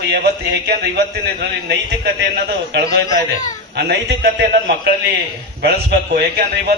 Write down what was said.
ಏಕೆಂದ್ರೆ ಇವತ್ತಿನ ಇದರಲ್ಲಿ ನೈತಿಕತೆ ಅನ್ನೋದು ಕಳೆದೋಯ್ತಾ ಇದೆ. ಆ ನೈತಿಕತೆ ಅನ್ನೋದು ಮಕ್ಕಳಲ್ಲಿ ಬೆಳೆಸ್ಬೇಕು. ಏಕೆಂದ್ರೆ ಇವತ್ತು.